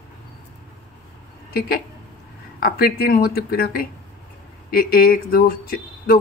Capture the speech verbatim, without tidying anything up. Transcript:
ठीक है। अब फिर तीन मोती पिरो के ये एक दो दो।